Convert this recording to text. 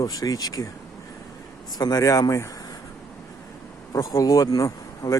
Вздовж річки з фонарями, прохолодно, але.